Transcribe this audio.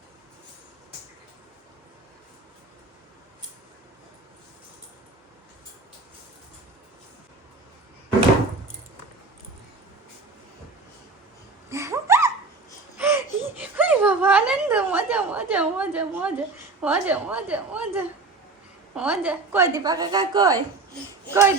ওরে বাবা, আনন্দ, মজা মজা মজা মজা মজা মজা মজা মজা। কই দীপা কাকা, কই কই?